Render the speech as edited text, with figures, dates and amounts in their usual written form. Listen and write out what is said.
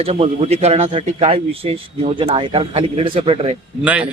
त्याच्या मजबूतीकरणासाठी काय विशेष नियोजन आहे? कारण खाली ग्रेड सेपरेटर आहे. नाही.